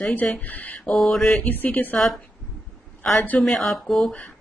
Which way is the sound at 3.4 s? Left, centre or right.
Centre.